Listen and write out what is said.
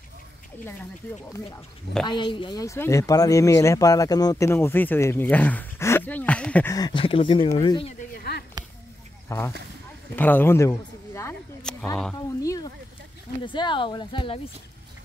Ahí la hubieras metido vos, mira. Ahí hay sueños. Es para 10 Miguel, es para la que no tienen oficio, 10 Miguel. Hay sueños ahí. La que no tienen oficio. Sueños de viajar. Ah. ¿Para dónde vos? Posibilidades de viajar a Estados Unidos. Donde sea, o la sala la bici.